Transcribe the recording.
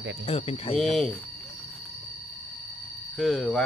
แบบนี้ เออ เป็นไข่ครับ นี่ คือว่า